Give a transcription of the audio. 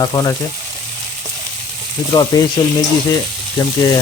નાખવાના છે. મિત્રો, આ સ્પેશિયલ મેગી છે, કેમ કે.